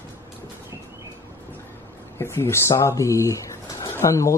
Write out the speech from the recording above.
If you saw the unmolded